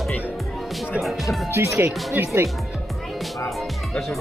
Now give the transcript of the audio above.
Cheesecake. Cheesecake. Wow.